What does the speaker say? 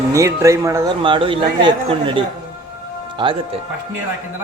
ನೀರು ಡ್ರೈ ಮಾಡೋದಾದ್ರೆ ಮಾಡು, ಇಲ್ಲಾಂದ್ರೆ ಎತ್ಕೊಂಡು ನಡಿ, ಆಗುತ್ತೆ. ಫಸ್ಟ್ ನೀರು ಹಾಕಿಂದಲ್ಲ.